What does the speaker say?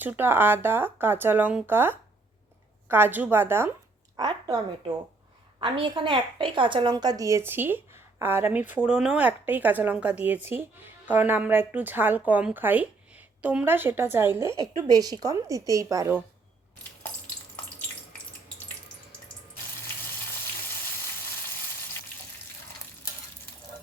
কিছুটা আদা, কাঁচা লঙ্কা, কাজু বাদাম আর টমেটো। আমি এখানে একটাই কাঁচা লঙ্কা দিয়েছি, আর আমি ফোড়নেও একটাই কাঁচা লঙ্কা দিয়েছি, কারণ আমরা একটু ঝাল কম খাই। তোমরা সেটা চাইলে একটু বেশি কম দিতেই পারো।